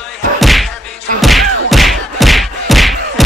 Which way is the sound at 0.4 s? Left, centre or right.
Centre.